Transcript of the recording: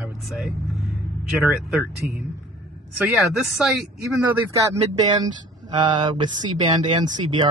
I would say. Jitter at 13. So yeah, this site, even though they've got midband with C-band and CBRS,